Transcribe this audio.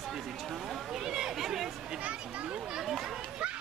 Is eternal, which means it has no end.